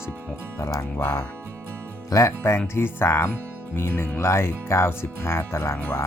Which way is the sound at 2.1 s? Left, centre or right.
Left.